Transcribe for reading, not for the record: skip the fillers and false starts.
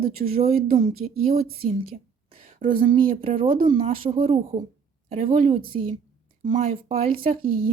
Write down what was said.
До чужої думки і оцінки, розуміє природу нашого руху, революції, має в пальцях її.